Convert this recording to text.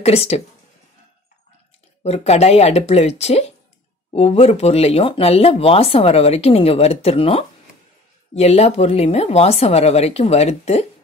Step, ஒரு கடாயை அடுப்பில் வச்சு ஒவ்வொரு பொருளையும் நல்லா வாசம் வர வரைக்கும் நீங்கள் வறுத்துடணும். எல்லா பொருளையுமே வாசம் வர வரைக்கும் வறுத்து.